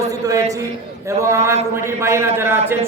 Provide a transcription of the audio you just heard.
উপস্থিত হয়েছি এবং আমার কমিটির বাইরা যারা আছেন।